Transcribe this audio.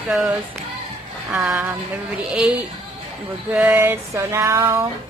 Goes. Everybody ate. We're good. So now